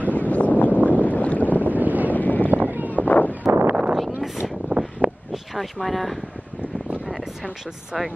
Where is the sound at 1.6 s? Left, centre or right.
Right.